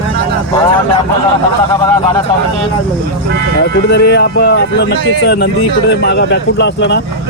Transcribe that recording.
कुठेतरी आपलं नक्कीच नंदी कुठे मागा बॅकफुटला असला ना.